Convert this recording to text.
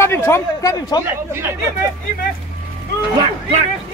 Grab him, Tom. Grab him, Tom.